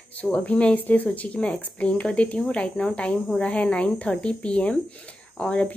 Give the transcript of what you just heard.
सो अभी मैं इसलिए सोची कि मैं एक्सप्लेन कर देती हूँ। Right now time हो रहा है 9:30 PM और अभी।